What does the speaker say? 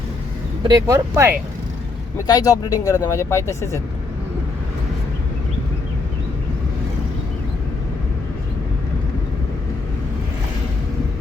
ब्रेकवर पाय. मी काहीच ऑपरेटिंग करत नाही, माझे पाय तसेच आहेत.